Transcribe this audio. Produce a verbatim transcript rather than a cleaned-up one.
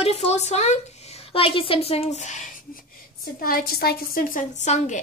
Beautiful song, like a Simpsons, just like a Simpsons song.